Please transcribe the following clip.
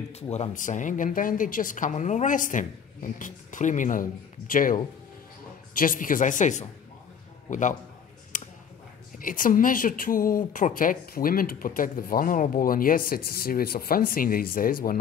What I'm saying, and then they just come and arrest him and put him in a jail just because I say so. Without, it's a measure to protect women, to protect the vulnerable, and yes, it's a serious offense in these days. We're